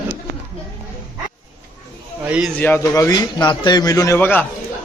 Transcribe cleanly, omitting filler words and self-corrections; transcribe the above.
Guys, या दोघावी नाते मिळून हे बघा.